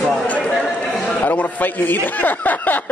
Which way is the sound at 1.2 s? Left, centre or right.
Left.